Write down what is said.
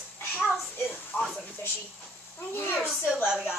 House is awesome, Fishy. I know. We are so glad we got